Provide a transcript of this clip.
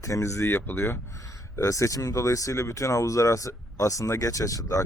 Temizliği yapılıyor. Seçim dolayısıyla bütün havuzlar aslında geç açıldı.